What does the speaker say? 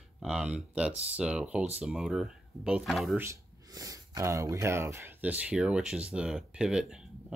That's holds the motor, both motors. We have this here, which is the pivot.